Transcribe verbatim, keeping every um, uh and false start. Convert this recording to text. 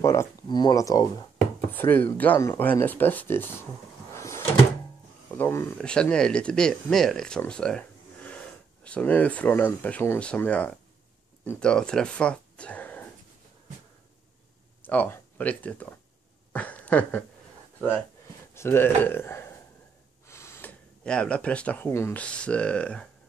Bara målat av frugan och hennes bästis. Och de känner jag ju lite mer liksom så här. Så nu från en person som jag inte har träffat. Ja, på riktigt då. Så där. Så det är jävla prestations... Eh,